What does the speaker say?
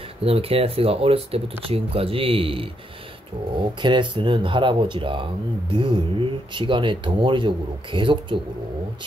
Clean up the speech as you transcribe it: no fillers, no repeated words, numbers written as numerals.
그 다음에 케네스가 어렸을 때부터 지금까지 케네스는 할아버지랑 늘 시간에 덩어리적으로 계속적으로.